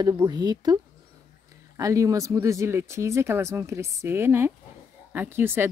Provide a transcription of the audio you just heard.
Do burrito. Ali umas mudas de letízia que elas vão crescer, né? Aqui o